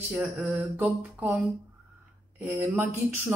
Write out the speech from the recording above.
Gąbką magiczną.